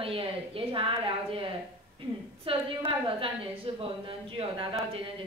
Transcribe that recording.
也想要了解设置 YouBike 站点是否能具有达到节能减。